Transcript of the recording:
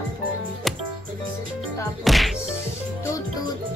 Tapos, 2, 2,